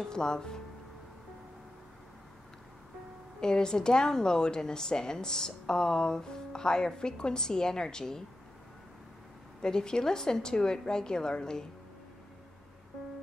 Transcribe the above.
Of love. It is a download, in a sense, of higher frequency energy that if you listen to it regularly,